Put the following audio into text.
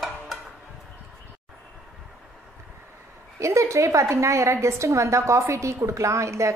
இந்த ட்ரே பார்த்தீங்கன்னா யாராவது கெஸ்ட்டுங்க வந்தால் காஃபி டீ கொடுக்கலாம், இல்லை.